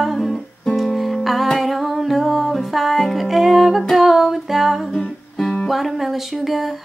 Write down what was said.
I don't know if I could ever go without watermelon sugar.